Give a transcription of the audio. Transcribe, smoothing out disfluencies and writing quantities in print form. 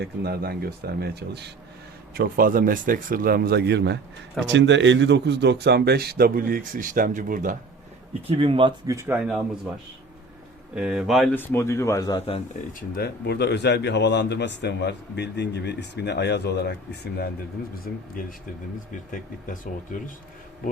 Yakınlardan göstermeye çalış. Çok fazla meslek sırlarımıza girme. Tamam. İçinde 5995 WX işlemci burada. 2000 watt güç kaynağımız var. Wireless modülü var zaten içinde. Burada özel bir havalandırma sistemi var. Bildiğin gibi ismini Ayaz olarak isimlendirdiğimiz, bizim geliştirdiğimiz bir teknikle soğutuyoruz.